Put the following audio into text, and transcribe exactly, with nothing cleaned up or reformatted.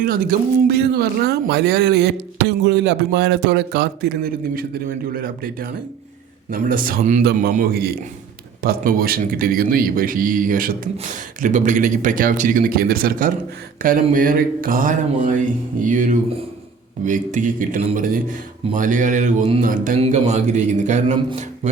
അത് ഗംഭീരം എന്ന് പറഞ്ഞാൽ മലയാളികൾ ഏറ്റവും കൂടുതൽ അഭിമാനത്തോടെ കാത്തിരുന്നൊരു നിമിഷത്തിന് വേണ്ടിയുള്ളൊരു അപ്ഡേറ്റാണ്. നമ്മുടെ സ്വന്തം മമ്മൂക്കയ്ക്ക് പത്മഭൂഷൺ കിട്ടിയിരിക്കുന്നു. ഈ വർഷം ഈ വർഷത്തും റിപ്പബ്ലിക്കിലേക്ക് പ്രഖ്യാപിച്ചിരിക്കുന്നു കേന്ദ്ര സർക്കാർ. കാരണം ഏറെ കാലമായി ഈ ഒരു വ്യക്തിക്ക് കിട്ടണം പറഞ്ഞ് മലയാളികൾ ഒന്നടങ്കം ആഗ്രഹിക്കുന്നു. കാരണം.